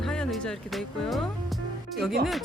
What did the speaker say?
하얀 의자 이렇게 돼 있고요. 여기는.